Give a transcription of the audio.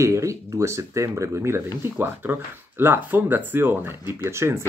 Ieri, 2 settembre 2024, la Fondazione di Piacenza.